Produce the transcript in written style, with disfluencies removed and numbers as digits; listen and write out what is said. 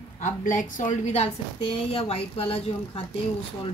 आप black salt भी डाल सकते हैं या वाइट वाला जो हम खाते हैं वो सॉल्ट।